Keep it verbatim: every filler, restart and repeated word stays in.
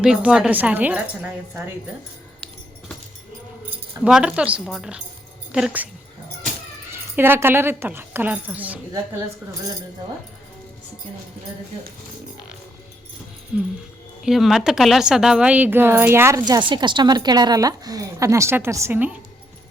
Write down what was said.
Big border sari. ಒಂಥರ ಚೆನ್ನಾಗಿದೆ ಸಾರಿ ಇದು. ಬಾರ್ಡ್ರ್ ತೋರಿಸು, ಬಾರ್ಡ್ರ್ ತಿರುಗಿಸಿ. ಇದರ ಕಲರ್ ಇತ್ತಲ್ಲ, ಕಲರ್ ತೋರಿಸು. ಇದ ಕಲರ್ಸ್ ಕೂಡ ಅವೈಲೇಬಲ್ ಇದಾವ. ಸೆಕೆಂಡ್ ಕಲರ್ ಇದು. ಹ್ಞೂ, ಇದು ಮತ್ತೆ ಕಲರ್ಸ್ ಅದಾವ. ಈಗ ಯಾರು ಜಾಸ್ತಿ ಕಸ್ಟಮರ್ ಕೇಳಾರಲ್ಲ, ಅದನ್ನಷ್ಟೇ ತರ್ಸೀನಿ.